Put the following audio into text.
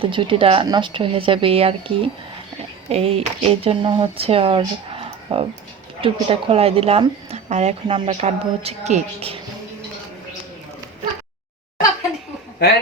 তো ঝুঁটিটা নষ্ট হয়ে যাবে এই আর কি। এই জন্য হচ্ছে ওর টুপিটা খোলাই দিলাম। আর এখন আমরা কাটবো হচ্ছে কেক।